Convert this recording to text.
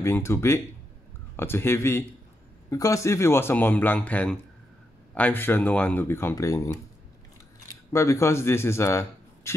Being too big or too heavy, because if it was a Montblanc pen, I'm sure no one would be complaining. But because this is a